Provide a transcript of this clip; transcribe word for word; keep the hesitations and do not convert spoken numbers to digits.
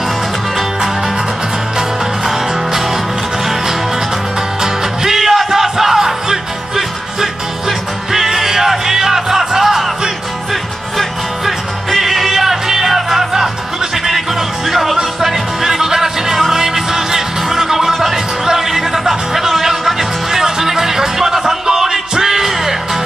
ひやたさすいすいすいすいひやひやたさすいすいすいすいひやひやたさくしみりくぬゆかほどしたにみるくがなしにうるいみすじふるくむるたにうたみにくたさかどるやるかにいのちにかにかきまた参道に注意。